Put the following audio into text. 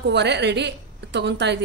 4.5 ready ತಗೊತಾ ಇದ್ದೀನಿ.